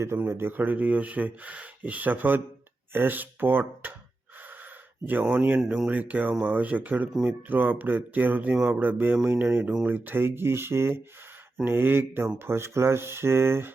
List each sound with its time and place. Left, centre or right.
0.3 s speech: right
5.2 s speech: right
5.5 s speech: centre
5.9 s speech: right